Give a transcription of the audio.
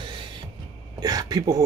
People who